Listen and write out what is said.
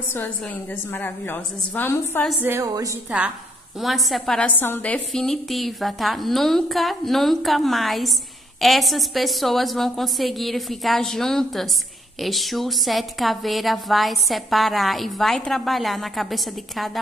Pessoas lindas, maravilhosas, vamos fazer hoje, tá? Uma separação definitiva, tá? Nunca, nunca mais essas pessoas vão conseguir ficar juntas. Exu Sete Caveira vai separar e vai trabalhar na cabeça de cada